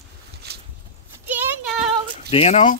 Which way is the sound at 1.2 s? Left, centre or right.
Centre.